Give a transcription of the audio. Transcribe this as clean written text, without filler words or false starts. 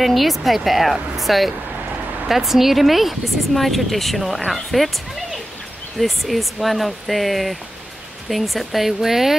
A newspaper out, so that's new to me. This is my traditional outfit. This is one of their things that they wear.